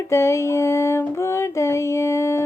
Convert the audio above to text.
Buradayım, buradayım.